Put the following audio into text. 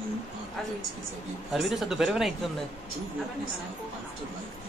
अरबी तो सब दोपहर बनाई थी तुमने।